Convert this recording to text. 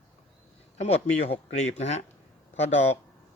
ทั้งหมดมีอยู่6กลีบนะฮะพอดอก